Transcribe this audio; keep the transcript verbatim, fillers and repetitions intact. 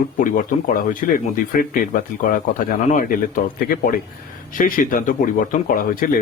Root পরিবর্তন করা হয়েছিল। এর মধ্যে ফ্রেট ট্রেন বাতিল করার কথা জানানো হয় রেলের তরফ থেকে। পরে সেই সিদ্ধান্ত পরিবর্তন করা হয়েছে।